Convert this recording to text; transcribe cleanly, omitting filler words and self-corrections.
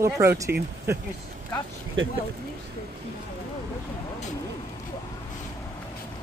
Little protein. Disgusting. Well, at least it's not.